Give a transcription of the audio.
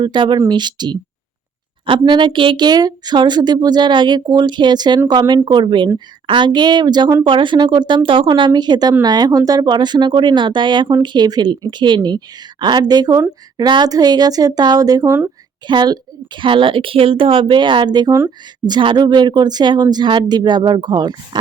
কুলটা আবার মিষ্টি। আপনারা কে কে সরস্বতী পূজার আগে কুল খেয়েছেন কমেন্ট করবেন। আগে যখন পড়াশোনা করতাম তখন আমি খেতাম না, এখন তো আর পড়াশোনা করি না, তাই এখন খেয়ে নিই। আর দেখুন রাত হয়ে গেছে, তাও দেখুন খেলতে হবে। আর দেখুন ঝাড়ু বের করছে, এখন ঝাড় দিবে আবার ঘর।